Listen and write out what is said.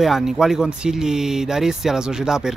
Anni, quali consigli daresti alla società per